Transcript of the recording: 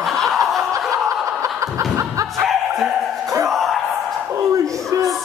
Jesus Christ! Holy shit!